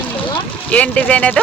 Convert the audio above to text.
ಏನ್ ಡಿಸೈನ್ ಅದು?